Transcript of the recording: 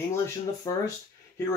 English in the first. Here.